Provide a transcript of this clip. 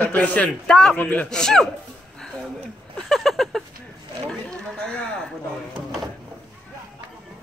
Calculation. Stop. Formula. Shoo.